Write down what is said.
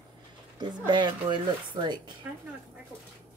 This bad boy looks like.